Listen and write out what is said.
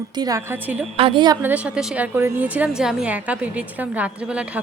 মূর্তি রাখা ছিল। আগেই আপনাদের সাথে শেয়ার করে নিয়েছিলাম যে আমি একা বেরিয়েছিলাম রাত্রেবেলা।